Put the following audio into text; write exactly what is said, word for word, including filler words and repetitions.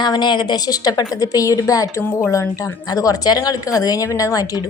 അവന് ഏകദേശം ഇഷ്ടപ്പെട്ടത് ഇപ്പോൾ ഈ ഒരു ബാറ്റും ബോളും കേട്ടോ. അത് കുറച്ച് നേരം കളിക്കും, അത് കഴിഞ്ഞാൽ പിന്നെ അത് മാറ്റിയിടും.